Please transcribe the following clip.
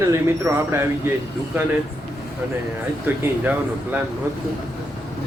એટલે મિત્રો, આપણે આવી ગયા દુકાને અને આજ તો ક્યાંય જવાનો પ્લાન નહોતું.